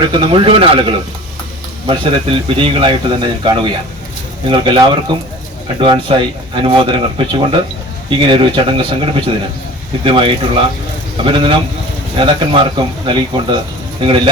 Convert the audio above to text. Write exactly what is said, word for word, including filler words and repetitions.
പങ്കെടുക്കുന്ന മുഴുവൻ ആളുകളും മത്സരത്തിൽ വിജയികളായിട്ട് തന്നെ ഞാൻ കാണുകയാണ്. നിങ്ങൾക്കെല്ലാവർക്കും അഡ്വാൻസായി അനുമോദനം അർപ്പിച്ചുകൊണ്ട്, ഇങ്ങനെ ഒരു ചടങ്ങ് സംഘടിപ്പിച്ചതിന് ഹൃദ്യമായിട്ടുള്ള അഭിനന്ദനം നേതാക്കന്മാർക്കും നൽകിക്കൊണ്ട് നിങ്ങളെല്ലാ.